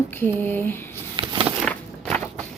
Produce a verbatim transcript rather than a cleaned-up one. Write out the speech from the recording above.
Okay.